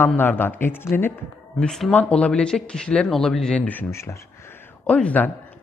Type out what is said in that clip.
Anlardan etkilenip Müslüman olabilecek kişilerin olabileceğini düşünmüşler. O yüzden.